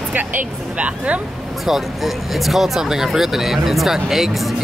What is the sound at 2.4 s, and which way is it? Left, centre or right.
Speech, centre.